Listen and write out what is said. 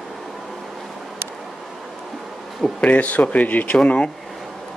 O preço, acredite ou não,